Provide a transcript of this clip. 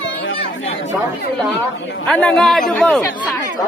Ana ngai du bo.